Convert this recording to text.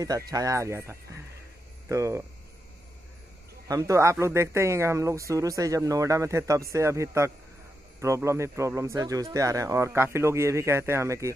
था, छाया आ गया था। तो हम तो आप लोग देखते ही हैं, हम लोग शुरू से जब नोएडा में थे तब से अभी तक प्रॉब्लम ही प्रॉब्लम से जूझते आ रहे हैं। और काफ़ी लोग ये भी कहते हैं हमें कि।